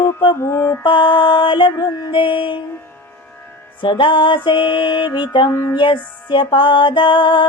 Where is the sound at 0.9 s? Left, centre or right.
Left.